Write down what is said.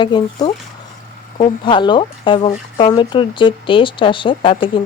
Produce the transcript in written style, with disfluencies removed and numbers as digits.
কিন্তু খুব ভালো এবং টমেটোর যে টেস্ট আসে তাতে কিন্তু।